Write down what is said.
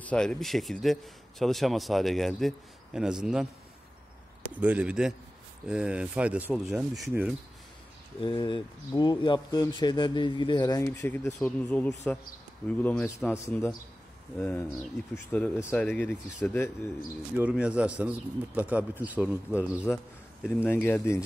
Vesaire bir şekilde çalışamaz hale geldi. En azından böyle bir de faydası olacağını düşünüyorum. Bu yaptığım şeylerle ilgili herhangi bir şekilde sorunuz olursa uygulama esnasında ipuçları vesaire gerekirse de yorum yazarsanız mutlaka bütün sorularınıza elimden geldiğince.